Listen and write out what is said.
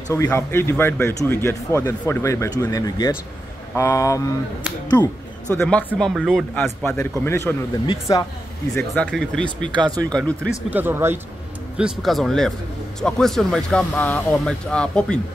So we have 8 divided by 2, we get 4, then 4 divided by 2, and then we get 2. So the maximum load as per the recommendation of the Mixr is exactly 3 speakers. So you can do 3 speakers on right, 3 speakers on left. So a question might come or might pop in.